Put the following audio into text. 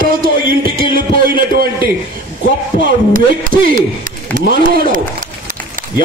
ఇంటికి వెళ్ళిపోయినటువంటి గొప్ప వ్యక్తి మనవడు.